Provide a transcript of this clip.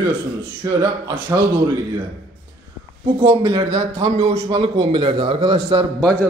Görüyorsunuz şöyle aşağı doğru gidiyor. Bu kombilerde, tam yoğuşmalı kombilerde arkadaşlar baca.